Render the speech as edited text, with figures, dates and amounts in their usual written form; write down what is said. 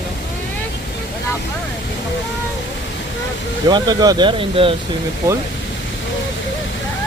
Wala pa. Hindi pa. You want to go there in the swimming pool?